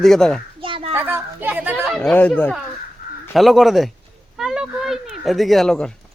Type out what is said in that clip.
এদিকে তাকা, এই দেখ, হ্যালো করে দে। এদিকে হ্যালো কর।